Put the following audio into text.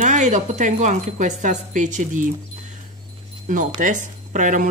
E dopo tengo anche questa specie di notes, però era molto.